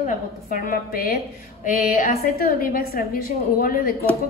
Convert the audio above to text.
Da Botupharma PET, aceite de oliva extra virgem, o óleo de coco.